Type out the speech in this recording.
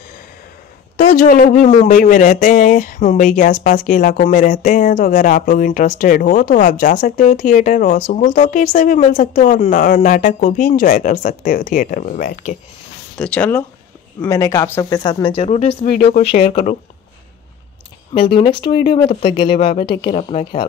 तो जो लोग भी मुंबई में रहते हैं, मुंबई के आसपास के इलाकों में रहते हैं, तो अगर आप लोग इंटरेस्टेड हो तो आप जा सकते हो थिएटर और सुंबुल तौकीर से भी मिल सकते हो और नाटक को भी इंजॉय कर सकते हो थिएटर में बैठ के। तो चलो, मैंने कहा आप सबके साथ मैं ज़रूर इस वीडियो को शेयर करूँ। मिलती हूँ नेक्स्ट वीडियो में, तब तक के लिए bye bye, take care, अपना ख्याल।